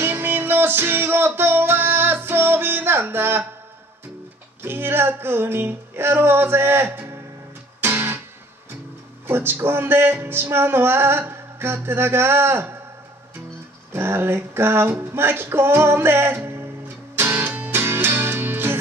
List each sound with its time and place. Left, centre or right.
0.0 s music: right
4.6 s music: right
9.3 s music: right
13.9 s a sound: right